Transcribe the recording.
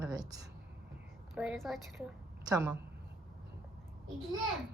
Evet. Böyle de açılıyor. Tamam. İklim.